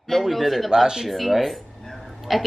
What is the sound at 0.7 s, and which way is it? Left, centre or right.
Speech, centre.